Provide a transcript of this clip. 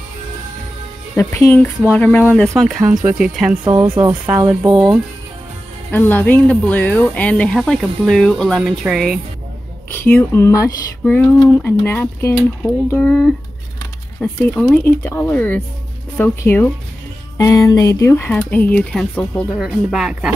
The pinks, watermelon. This one comes with utensils, little salad bowl. I'm loving the blue, and they have like a blue lemon tray. Cute mushroom, a napkin holder. Let's see, only $8. So cute. And they do have a utensil holder in the back.